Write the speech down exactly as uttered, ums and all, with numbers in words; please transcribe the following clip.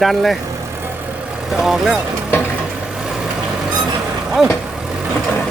ดันเลย จะออกแล้ว เอา